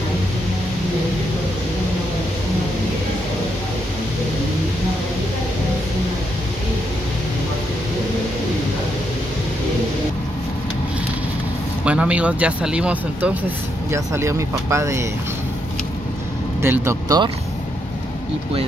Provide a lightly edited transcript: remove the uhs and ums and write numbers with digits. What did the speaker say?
Bueno amigos, ya salimos entonces, ya salió mi papá del doctor y pues.